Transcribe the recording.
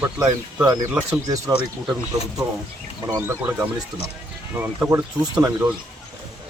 పట్ల ఎంత నిర్లక్ష్యం చేస్తున్నారు ఈ కూటమి ప్రభుత్వం మనం అంతా కూడా గమనిస్తున్నాం, మనం అంతా కూడా చూస్తున్నాం ఈరోజు.